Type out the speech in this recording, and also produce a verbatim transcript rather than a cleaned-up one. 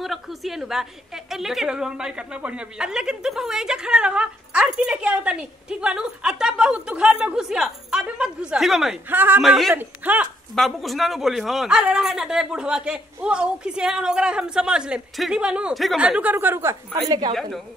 तोरा खुशी नु बा। ए, ए, लेकिन देख लेलू हम माई कितना बढ़िया बिया। अरे लेकिन तू बहु एजा खड़ा रह, आरती लेके आओ तनी, ठीक बानू? आ तब बहु तू घर में घुसिया, अभी मत घुसा। ठीक बा माई। हाँ हाँ माई। माई तनी। हाँ। बाबू कुछ ना नु बोली हन। अरे रहे ना डरे बुढ़वा के, वो वो खिसे है ओकरा हम समझ लेब। ठीक- ठीक बानू? ठीक बा माई। आ, रुका रुका रुका, हम लेके आओ माई बिया तनी। नु।